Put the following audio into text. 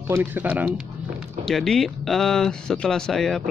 Aquaponik sekarang. Jadi setelah saya